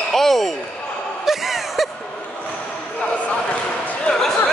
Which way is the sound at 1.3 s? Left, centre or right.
Centre.